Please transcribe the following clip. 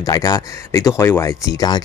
大家你都可以話係自家。